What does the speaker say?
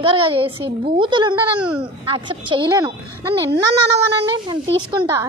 వల్గర్గా చేసి బూతులు ఉంటే నేను యాక్సెప్ట్ చేయలేను. నన్ను ఎన్నన్నా అనవనండి, నేను తీసుకుంటా.